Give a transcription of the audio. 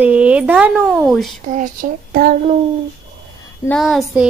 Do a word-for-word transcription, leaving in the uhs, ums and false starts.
से धनुष। धनुष। न से।